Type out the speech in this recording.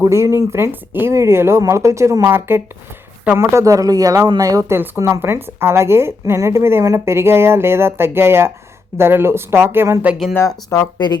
Good evening friends. ఈ వీడియోలో Molakalacheruvu market tomato ధరలు ఎలా ఉన్నాయో తెలుసుకుందాం ఫ్రెండ్స్. అలాగే నిన్నటి మీద ఏమైనా పెరిగాయా లేదా తగ్గాయా ధరలు, స్టాక్ ఏమైనా తగ్గిందా, స్టాక్ పెరిగి.